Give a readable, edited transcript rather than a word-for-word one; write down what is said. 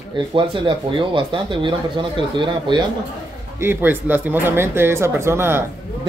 El cual se le apoyó bastante, hubieron personas que le estuvieron apoyando y pues lastimosamente esa persona.